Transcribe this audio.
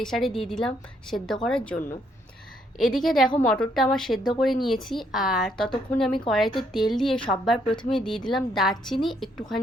প্রেশারে দিয়ে দিলাম সেদ্ধ করার জন্য। এদিকে দেখো মটরটা আমার সেদ্ধ করে নিয়েছি। আর ততক্ষণে আমি কড়াইতে তেল দিয়ে সববার প্রথমে দিয়ে দিলাম দারচিনি, একটুখানি।